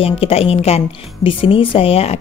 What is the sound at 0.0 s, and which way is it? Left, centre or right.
Speech, centre.